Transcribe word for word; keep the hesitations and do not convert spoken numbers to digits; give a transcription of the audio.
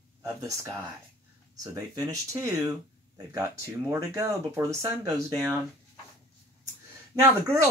of the sky. So they finished two. They've got two more to go before the sun goes down. Now the girl